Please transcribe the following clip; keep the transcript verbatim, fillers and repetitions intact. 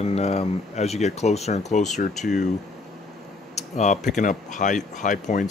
Um, as you get closer and closer to uh, picking up high high points.